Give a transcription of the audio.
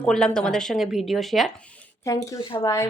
করলাম তোমাদের সঙ্গে video share. Thank you সবাই।